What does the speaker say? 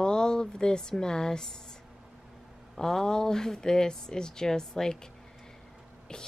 All of this mess, all of this is just like